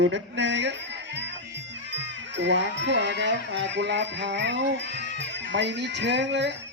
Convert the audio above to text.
นั่นเองครับ วางขวาครับกุหลาบขาว ไม่มีเชิงเลย